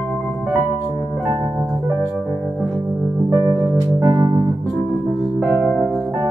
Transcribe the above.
(no speech)